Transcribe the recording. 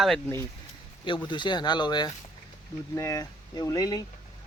આવે જ નહીં, એવું બધું છે. અને હાલો હવે દૂધને એવું લઈ લઈ.